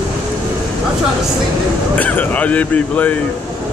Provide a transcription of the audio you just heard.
I'm trying to sleep. RJB Blade.